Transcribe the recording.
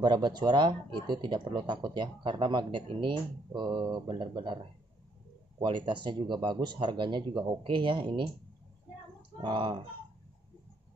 Sahabat suara itu tidak perlu takut ya, karena magnet ini benar-benar kualitasnya juga bagus, harganya juga oke ya ini. Nah.